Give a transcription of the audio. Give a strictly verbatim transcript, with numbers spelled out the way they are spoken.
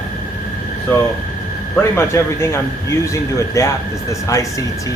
So pretty much everything I'm using to adapt is this I C T.